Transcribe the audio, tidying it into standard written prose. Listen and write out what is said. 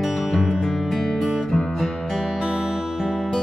(no speech)